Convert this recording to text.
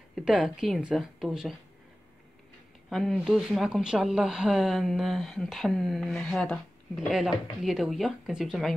Да, кинза тоже. غندوز معكم ان شاء الله نطحن هذا بالاله اليدوية، كنت جبت معايا.